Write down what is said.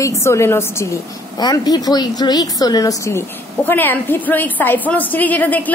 সোলেনোস্টিলি, অ্যাম্ফিফ্লোইক সোলেনোস্টিলি। ওখানে অ্যাম্ফিফ্লোইক সাইফোনোস্টিলি যেটা দেখলাম।